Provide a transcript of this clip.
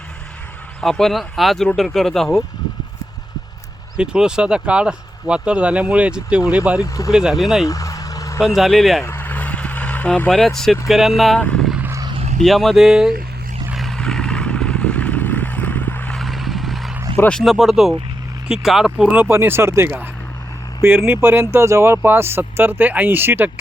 आपण आज रोटर करत आहोत. हे थोडंसं आता काड वातड झाल्यामुळे याचे तेवढे बारीक तुकडे झाले नाही, पण झालेले आहेत. बऱ्याच शेतकऱ्यांना यामध्ये प्रश्न पडतो की काड पूर्णपणे सडते का? पेरणीपर्यंत जवळपास 70 ते 80%.